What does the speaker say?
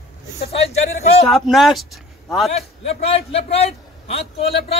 Exercise जारी रखो। Stop next. हाथ left right, left right, हाथ को लेफ्ट।